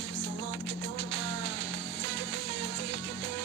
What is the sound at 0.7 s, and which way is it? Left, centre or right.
Music, right.